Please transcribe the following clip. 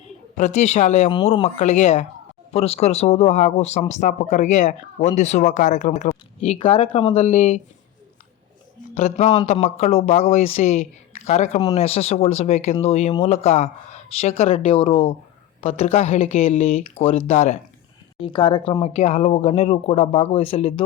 ಪ್ರತಿ ಶಾಲೆಯ ಮೂರು ಮಕ್ಕಳಿಗೆ ಪುರಸ್ಕರಿಸುವುದು ಹಾಗೂ ಸಂಸ್ಥಾಪಕರಿಗೆ ವಂದಿಸುವ ಕಾರ್ಯಕ್ರಮ. ಈ ಕಾರ್ಯಕ್ರಮದಲ್ಲಿ ಪ್ರತಿಭಾವಂತ ಮಕ್ಕಳು ಭಾಗವಹಿಸಿ ಕಾರ್ಯಕ್ರಮವನ್ನು ಯಶಸ್ವಿಗೊಳಿಸಬೇಕೆಂದು ಈ ಮೂಲಕ ಶೇಖರ್ ರೆಡ್ಡಿಯವರು ಪತ್ರಿಕಾ ಹೇಳಿಕೆಯಲ್ಲಿ ಕೋರಿದ್ದಾರೆ. ಈ ಕಾರ್ಯಕ್ರಮಕ್ಕೆ ಹಲವು ಗಣ್ಯರು ಕೂಡ ಭಾಗವಹಿಸಲಿದ್ದು.